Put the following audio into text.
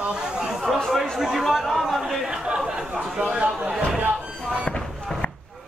Cross face with your right arm, Andy.